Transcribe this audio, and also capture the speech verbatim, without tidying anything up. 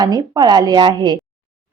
आणि पळाली आहे.